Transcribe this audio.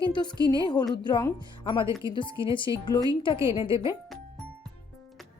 কিন্তু স্কিনে হলুদ রং আমাদের কিন্তু স্কিনের সেই গ্লোয়িংটাকে এনে দেবে।